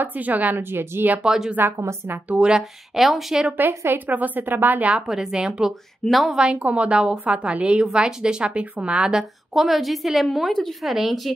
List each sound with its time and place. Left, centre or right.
0.0 s a woman's voice: right
0.6 s a woman's voice: right
1.2 s a woman's voice: centre
3.0 s a woman's voice: centre
3.5 s a woman's voice: right
4.1 s a woman's voice: right
5.1 s a woman's voice: centre
6.0 s a woman's voice: centre
6.3 s a woman's voice: right
7.8 s a woman's voice: centre
9.5 s a woman's voice: centre